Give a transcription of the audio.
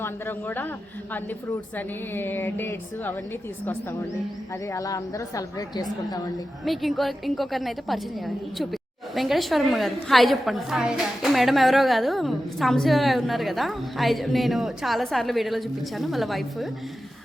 అందరం కూడా అన్ని ఫ్రూట్స్ అని, డేట్స్ అవన్నీ తీసుకొస్తామండి. అది అలా అందరూ సెలబ్రేట్ చేసుకుంటామండి. మీకు ఇంకొకరిని అయితే పరిచయం చేయాలి, వెంకటేశ్వరమ్మ గారు హాయ్ చెప్పండి. ఈ మేడం ఎవరో కాదు, సాంబశివ గారు ఉన్నారు కదా, హాయ్. నేను చాలాసార్లు వీడియోలో చూపించాను వాళ్ళ వైఫ్.